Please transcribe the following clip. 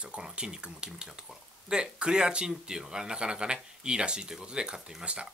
この筋肉ムキムキのところで、クレアチンっていうのがなかなかねいいらしいということで買ってみました。